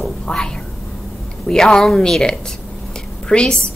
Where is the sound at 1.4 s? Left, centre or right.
Centre.